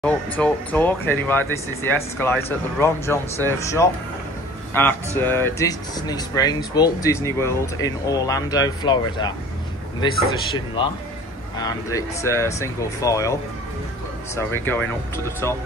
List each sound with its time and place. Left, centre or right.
0.0 s speech: centre